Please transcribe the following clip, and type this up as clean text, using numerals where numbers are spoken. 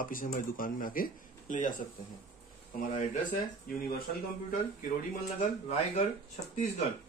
आप इसे हमारी दुकान में आके ले जा सकते हैं। हमारा एड्रेस है यूनिवर्सल कंप्यूटर, किरोड़ीमल नगर, रायगढ़, छत्तीसगढ़।